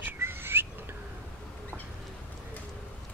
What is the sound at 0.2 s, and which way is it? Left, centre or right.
Bird, right.